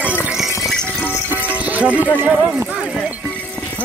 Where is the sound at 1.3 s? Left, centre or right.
Right.